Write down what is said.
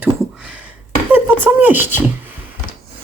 Tu ledwo co mieści.